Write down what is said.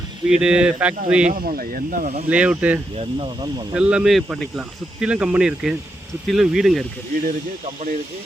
வீடு, ஃபேக்ட்ரி, என்ன வேணாலும் லேஅவுட்டு என்ன வேணாலும் பண்ணலாம். எல்லாமே பண்ணிக்கலாம். சுற்றிலும் கம்பெனி இருக்குது, சுற்றிலும் வீடுங்க இருக்குது. வீடு இருக்குது, கம்பெனி இருக்குது.